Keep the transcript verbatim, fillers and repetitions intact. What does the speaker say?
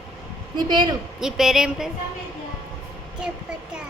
నీ పేరు? నీ పేరేం పేరు?